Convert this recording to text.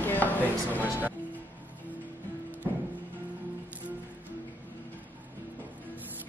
Thanks so much.